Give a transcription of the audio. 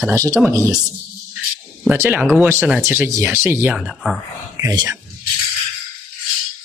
可能是这么个意思。那这两个卧室呢，其实也是一样的啊，看一下。